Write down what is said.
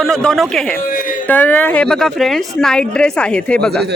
दोनों के है. तर हे बघा friends, night dress आहेत हे बघा.